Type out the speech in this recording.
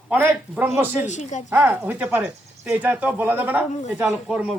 অনেক ব্রহ্মশীল হ্যাঁ হইতে পারে। তো এটা তো বলা যাবে না, এটা হলো কর্ম।